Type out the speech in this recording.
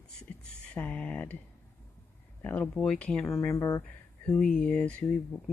It's sad. That little boy can't remember who he is, who he,